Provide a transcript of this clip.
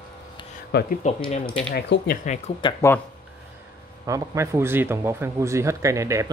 Rồi tiếp tục như em mình cây hai khúc nha, hai khúc carbon. Đó, bắt máy Fuji, toàn bộ phan Fuji hết, cây này đẹp.